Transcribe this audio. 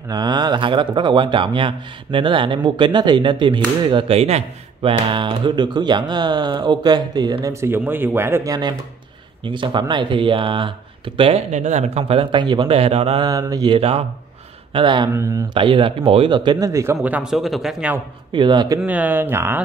Đó là hai cái đó cũng rất là quan trọng nha. Nên nó là anh em mua kính thì nên tìm hiểu thì là kỹ nè và được hướng dẫn ok thì anh em sử dụng mới hiệu quả được nha anh em. Những cái sản phẩm này thì thực tế nên nó là mình không phải lăn tăn gì vấn đề đó, đó gì đó. Đó là tại vì là cái mỗi là kính thì có một cái thông số kỹ thuật khác nhau. Ví dụ là kính nhỏ.